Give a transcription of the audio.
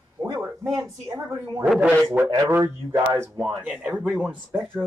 Man, see, everybody wanted We'll break whatever you guys want. Yeah, and everybody wanted Spectro.